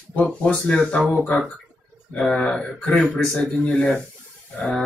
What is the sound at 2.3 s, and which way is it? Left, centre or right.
Speech, centre.